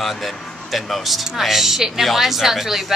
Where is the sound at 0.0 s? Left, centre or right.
Centre.